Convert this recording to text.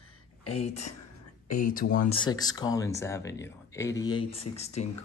8816 Collins Avenue, 8816.